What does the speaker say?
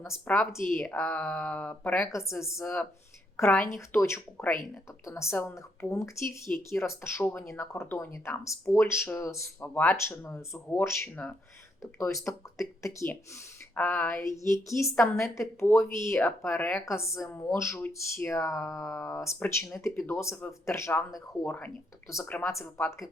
Насправді перекази з крайніх точок України, тобто населених пунктів, які розташовані на кордоні там з Польщею, з Словаччиною, з Угорщиною, тобто ось такі. Якісь там нетипові перекази можуть спричинити підозри в державних органів, тобто, зокрема, це випадки.